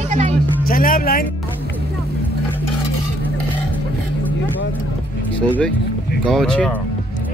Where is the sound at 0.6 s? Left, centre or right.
Left.